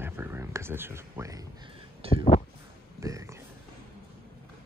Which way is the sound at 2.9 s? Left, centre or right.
Centre.